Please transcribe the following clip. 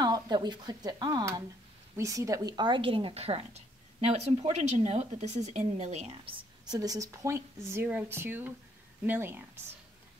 Now that we've clicked it on, we see that we are getting a current. Now it's important to note that this is in milliamps. So this is 0.02 milliamps.